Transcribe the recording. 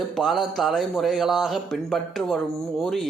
பல தலைமுறைகளாக பின்பற்றி வரும் ஒரு